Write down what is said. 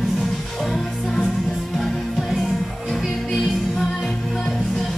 Old songs run away. You can be mine, but you got.